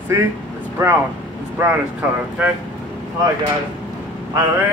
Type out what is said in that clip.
See? It's brown. It's brownish color, okay? Alright guys. I